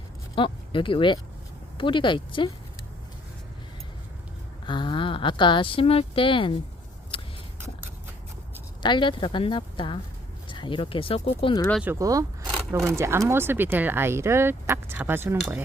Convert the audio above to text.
여기 왜 뿌리가 있지? 아, 아까 심을 땐 딸려 들어갔나 보다. 자, 이렇게 해서 꾹꾹 눌러주고, 그리고 이제 앞모습이 될 아이를 딱 잡아주는 거예요.